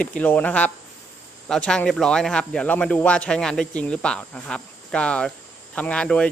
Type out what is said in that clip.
10 กิโลนะครับ เราชั่งเรียบร้อยนะครับ เดี๋ยวเรามาดูว่าใช้งานได้จริงหรือเปล่านะครับ ก็ทำงานโดย